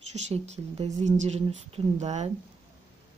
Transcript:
Şu şekilde zincirin üstünden.